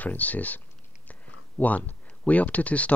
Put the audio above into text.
References. 1. We opted to start.